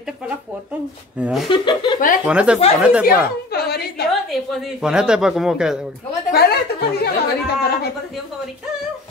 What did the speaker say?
Para la foto. Ya. Ponete, pues. Favorita. Ponete pues como que. ¿Cuál es tu posición favorita para la Mi posición favorita?